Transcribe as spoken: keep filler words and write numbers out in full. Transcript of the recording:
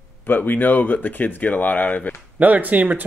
But we know that the kids get a lot out of it. Another team returning.